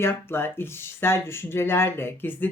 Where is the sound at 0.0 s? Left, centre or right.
Left.